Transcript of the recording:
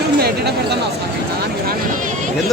ఎందుకు?